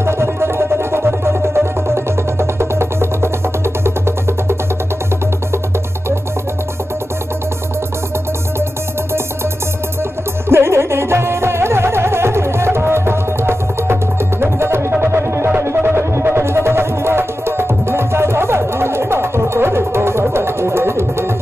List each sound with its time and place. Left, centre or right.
0.0 s music: right
10.5 s music: right